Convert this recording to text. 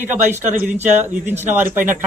బహిష్కరణ విధించిన వారిపైన.